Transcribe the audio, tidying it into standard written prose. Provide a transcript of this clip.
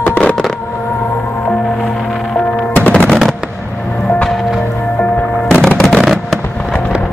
(no speech)